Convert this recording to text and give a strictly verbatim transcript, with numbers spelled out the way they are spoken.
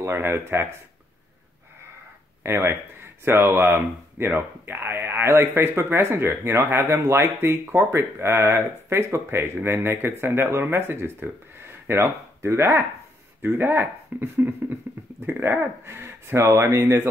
Learn how to text. Anyway, so, um, you know, I, I like Facebook Messenger. You know, have them like the corporate uh, Facebook page, and then they could send out little messages to. You know, do that. Do that. Do that. So, I mean, there's a